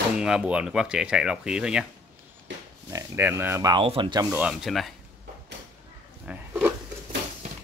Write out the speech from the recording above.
Không bù ẩm được các bác chỉ chạy lọc khí thôi nhé. Đấy, đèn báo phần trăm độ ẩm trên này. Đấy.